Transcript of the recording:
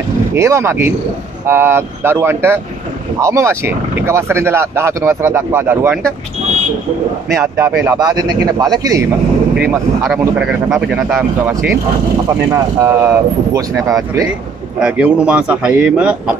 ඒවා මගින් දරුවන්ට අවම වශයෙන් එක වසරේ ඉඳලා 13 වසර දක්වා දරුවන්ට මේ අධ්‍යාපනය ලබා දෙන්න කියන බල කිරීම අරමුණු කරගෙන තමයි අපි ජනතා විමුක්ති වශයෙන් අප මෙම උද්ඝෝෂණය පැවැත්වුවේ. ගෙවුණු මාස 6ේම.